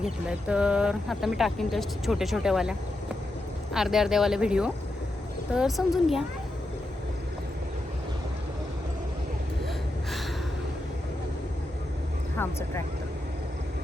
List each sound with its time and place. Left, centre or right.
0.0 s speech: centre
12.4 s speech: centre